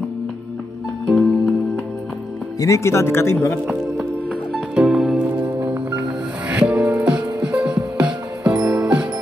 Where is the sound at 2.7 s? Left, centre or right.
Left.